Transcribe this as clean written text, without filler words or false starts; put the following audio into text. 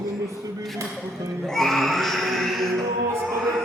Господи, Господи, помилуй. Господи.